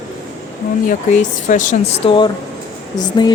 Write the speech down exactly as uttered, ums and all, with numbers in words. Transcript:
Вон якийсь fashion store. Знижки.